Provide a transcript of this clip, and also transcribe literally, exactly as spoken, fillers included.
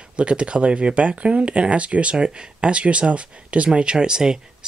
Look at the color of your background and ask, your, ask yourself, does my chart say